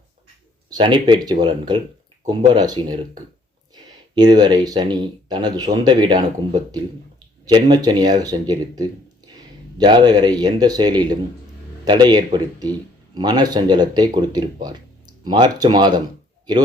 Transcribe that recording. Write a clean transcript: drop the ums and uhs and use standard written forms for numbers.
சனி பெயர்ச்சி பலன்கள் கும்பராசினருக்கு. இதுவரை சனி தனது சொந்த வீடான கும்பத்தில் ஜென்மச்சனியாக சஞ்சரித்து ஜாதகரை எந்த செயலிலும் தடை ஏற்படுத்தி மன சஞ்சலத்தை கொடுத்திருப்பார். மார்ச் மாதம்.